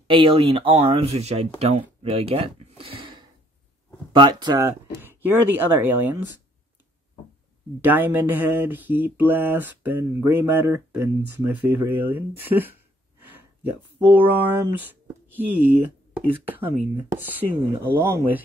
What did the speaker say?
Alien arms, which I don't really get. But here are the other aliens. Diamondhead, Heat Blast, Ben Grey Matter. Ben's my favorite alien. Got four arms. He is coming soon, along with